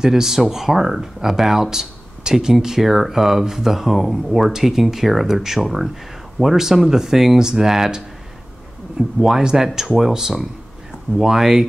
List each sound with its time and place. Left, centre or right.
0.0 s a man's voice: centre